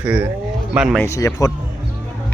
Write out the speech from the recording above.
คือบ้านใหม่ชัยพจน์